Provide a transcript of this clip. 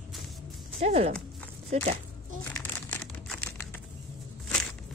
Sudah belum? Sudah.